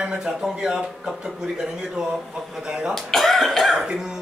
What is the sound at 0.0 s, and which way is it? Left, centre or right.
A man's voice, centre.